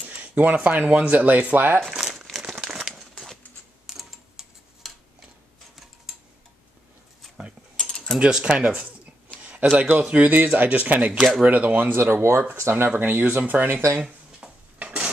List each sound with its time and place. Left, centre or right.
0.0 s speech: right
1.9 s crumpling: centre
3.0 s a sound: centre
7.7 s mechanisms: centre
8.2 s speech: centre
9.4 s a sound: right
9.8 s speech: right
11.1 s speech: centre
11.4 s speech: right
14.0 s dishes: centre